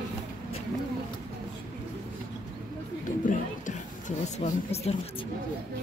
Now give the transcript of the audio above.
Доброе утро. Хотела с вами поздороваться.